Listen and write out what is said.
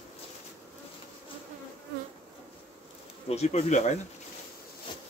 Donc j'ai pas vu la reine.